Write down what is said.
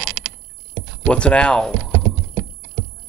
What's an owl?